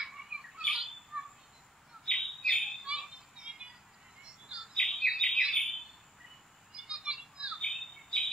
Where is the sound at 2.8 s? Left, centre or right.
Right.